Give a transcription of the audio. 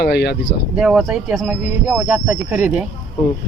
सांगा या आधीचा. देवाचा इतिहास म्हणजे देवाच्या आत्ताची खरेदी आहे.